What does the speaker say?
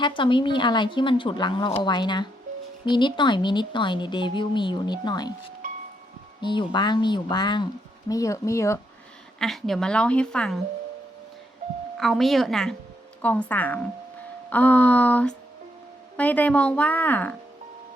ทบจะไม่มีอะไรที่มันฉุดรั้งเราเอาไว้นะ มีนิดหน่อย มีนิดหน่อยนี่Devil มีอยู่นิดหน่อย มีอยู่บ้าง มีอยู่บ้าง ไม่เยอะ ไม่เยอะ อ่ะ เดี๋ยวมาเล่าให้ฟัง เอาไม่เยอะนะ กองสามใบเตยมองว่า